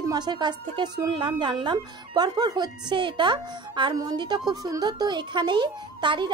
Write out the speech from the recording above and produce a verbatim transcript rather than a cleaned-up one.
মশাইয়ের কাছ থেকে শুনলাম, জানলাম, পরপর হচ্ছে এটা। আর মন্দিরটা খুব সুন্দর। তো এখানেই তারই।